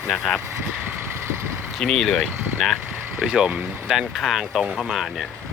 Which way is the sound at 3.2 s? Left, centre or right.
Centre.